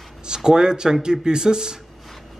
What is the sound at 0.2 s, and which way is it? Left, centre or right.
Speech, centre.